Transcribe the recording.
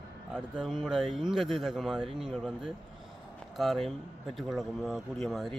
அடுத்த உங்களோட இங்கத்துக்கு தக்க மாதிரி நீங்கள் வந்து காரையும் பெற்றுக்கொள்ள கூடிய மாதிரி.